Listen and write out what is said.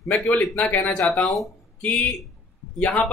मैं केवल इतना कहना चाहता हूं कि यहां।